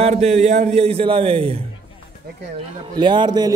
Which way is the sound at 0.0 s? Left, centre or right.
Right.